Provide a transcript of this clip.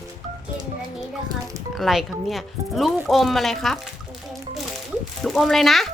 กินอันนี้ด้วยครับ อะไรครับเนี่ย ลูกอมอะไรครับ เป็นสี ลูกอมอะไรนะ